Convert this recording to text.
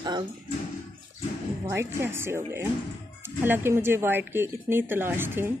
अब वाइट कैसे हो गए? हालांकि मुझे वाइट की इतनी तलाश थी।